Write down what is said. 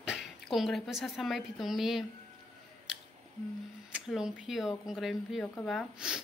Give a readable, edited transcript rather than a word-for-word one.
Kongrai pho sasa mai phi tong mi. Long phi yo, kongrai phi yo khe ba.